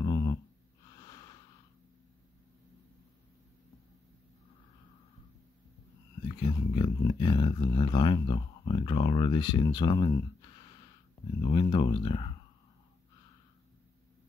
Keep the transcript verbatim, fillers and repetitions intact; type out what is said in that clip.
I don't know. They can get in at the time though. I'd already seen some in, in the windows there.